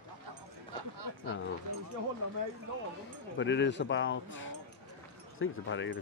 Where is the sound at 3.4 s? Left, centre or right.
Left.